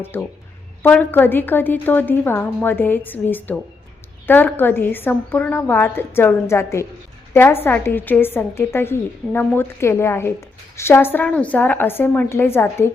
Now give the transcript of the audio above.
येतो. पण कधी कधी तो दिवा मध्येच विझतो, तर कधी संपूर्ण वात जळून जाते. त्यासाठीचे संकेतही नमूद केले आहेत. शास्त्रानुसार असे म्हटले जाते.